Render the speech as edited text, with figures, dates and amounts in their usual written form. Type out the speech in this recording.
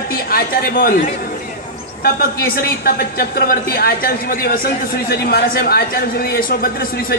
આચાર્ય ભવન તપ કેસરી તપ ચક્રવર્તી આચાર્ય શ્રીમતી વસંત સુરીશ્વરજી મહારાજ સાહેબ, આચાર્ય શ્રીમતી યશોભદ્ર સુરીશ્વરજી.